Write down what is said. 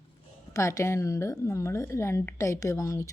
Pattern ഉണ്ട്. നമ്മൾ രണ്ട് ടൈപ്പേ വാങ്ങിച്ചു.